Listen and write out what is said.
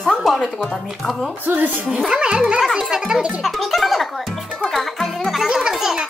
3個あるってことは3日分？そうですよね。 3枚あるのならそういう使い方もできる。3日経てばこう効果を感じるのかなと思って。